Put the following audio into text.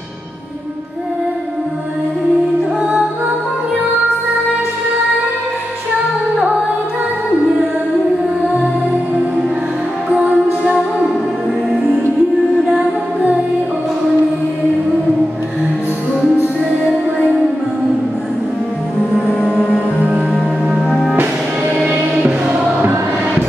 Nhìn thêm người tựa gốc nho sai trái trong nội thân nhà người, con cháu người như đám cây ô liu xum xuê quanh mâm bàn.